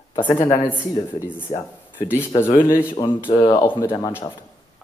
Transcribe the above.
Was sind denn deine Ziele für dieses Jahr? Für dich persönlich und auch mit der Mannschaft?